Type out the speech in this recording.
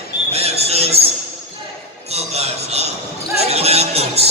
Versus Cougars. Oh, sino kaya ang coach?